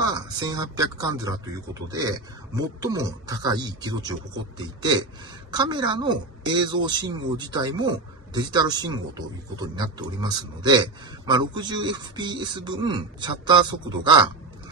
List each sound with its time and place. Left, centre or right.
0.1 s a woman's voice: centre